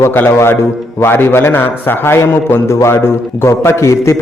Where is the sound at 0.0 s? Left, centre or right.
Left.